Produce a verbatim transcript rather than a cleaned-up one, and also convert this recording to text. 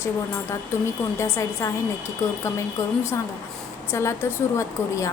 बनवतात. तुम्ही कोणत्या साईडचा आहे नक्की करू कमेंट करून सांगा. चला तर सुरुवात करूया.